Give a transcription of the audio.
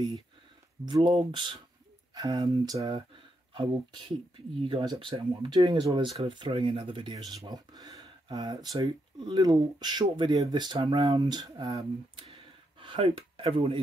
Vlogs, and I will keep you guys up to date on what I'm doing, as well as kind of throwing in other videos as well. So little short video this time round. Hope everyone is